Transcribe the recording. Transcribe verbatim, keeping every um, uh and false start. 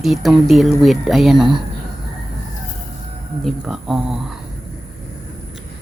Ditong deal with, ayan oh. Diba? Oh.